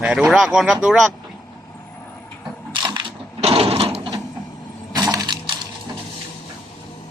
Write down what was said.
แต่ดูรากก่อนครับดูราก